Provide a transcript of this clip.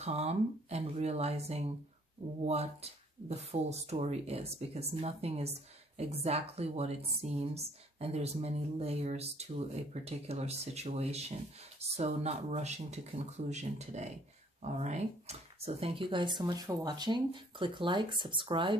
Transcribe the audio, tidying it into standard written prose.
Calm and realizing what the full story is, because nothing is exactly what it seems, and there's many layers to a particular situation. So not rushing to conclusion today. All right. So thank you guys so much for watching. Click like, subscribe.